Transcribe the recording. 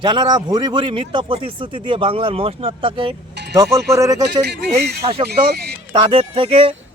যারা ভুরি ভুরি মিথ্যা প্রতিশ্রুতি দিয়ে বাংলার মসনদটাকে দখল করে রেখেছেন এই শাসক দল, তাদের থেকে।